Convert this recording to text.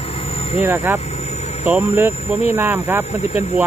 นี่แหละครับ ตมลึกบ่มีน้ำครับ มันจะเป็นบว